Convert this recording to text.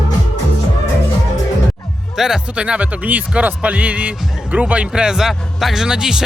Teraz tutaj nawet ognisko rozpalili, gruba impreza. Także na dzisiaj.